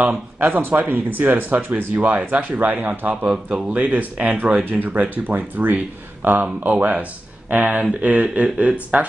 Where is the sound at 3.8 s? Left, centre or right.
Right.